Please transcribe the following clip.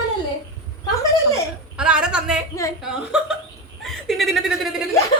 കമ്മലല്ലേ? കമ്മലല്ലേ? അതാരാ തന്നേ? ഞാൻ. തിന്നെ തിന്നെ തിന്നെ തിന്നെ തിന്നെ.